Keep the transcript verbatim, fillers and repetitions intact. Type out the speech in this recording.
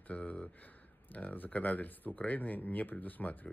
Законодательство Украины не предусматривает.